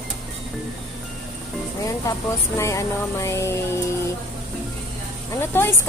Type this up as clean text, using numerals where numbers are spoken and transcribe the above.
Ayan, tapos may ano to,